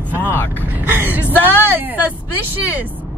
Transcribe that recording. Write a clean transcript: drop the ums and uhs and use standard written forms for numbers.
Fuck. Sus, suspicious.